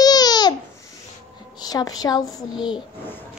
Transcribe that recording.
Şapşal Fuli.